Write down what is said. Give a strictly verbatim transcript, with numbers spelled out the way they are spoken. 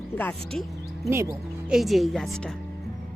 গাছটি নেব। এই যে এই গাছটা।